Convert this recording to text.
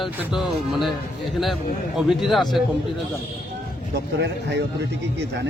এটা তো মানে এখানে কমিটিরা আছে, কমিটিরা জানবে। দপ্তরের হাই অথরিটি কি জানে?